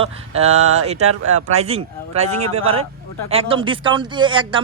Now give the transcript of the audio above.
এটার প্রাইজিং এর ব্যাপারে একদম ডিসকাউন্ট দিয়ে একদম।